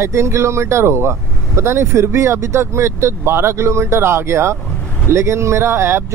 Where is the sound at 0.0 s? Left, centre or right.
Right.